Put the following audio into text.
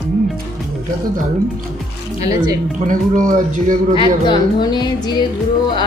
ঝোলটা তো দারুণ। ভালো হয়েছে? ধনে গুঁড়ো আর জিরে গুঁড়ো দিয়ে একদম ধনে জিরে গুঁড়ো।